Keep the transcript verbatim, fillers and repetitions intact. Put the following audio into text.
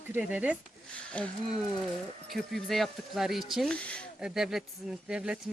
Teşekkür ederiz. Bu köprüyü bize yaptıkları için devlet devletimiz.